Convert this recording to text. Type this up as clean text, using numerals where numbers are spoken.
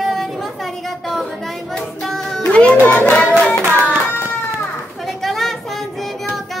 終わります。ありがとうございました。ありがとうございました。これから30秒間。